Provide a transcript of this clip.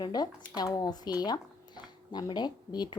Stove off ചെയ്യാം. നമ്മുടെ beetroot.